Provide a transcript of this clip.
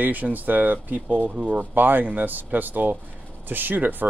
To people who are buying this pistol to shoot it first.